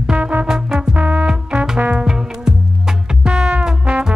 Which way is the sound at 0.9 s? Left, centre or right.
Right.